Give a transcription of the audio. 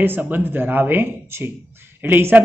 સંબંધ ધરાવે છે. એટલે હિસાબી.